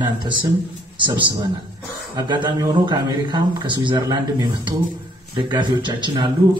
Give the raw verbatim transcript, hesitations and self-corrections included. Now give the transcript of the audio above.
በእናንተ ስም ሰብስበናል። አጋጣሚ ሆኖ ከአሜሪካም ከስዊዘርላንድም የመጡ ደጋፊዎቻችን አሉ።